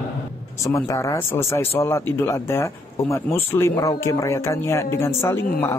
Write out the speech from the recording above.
Sementara selesai sholat Idul Adha, umat Muslim Merauke merayakannya dengan saling memaafkan.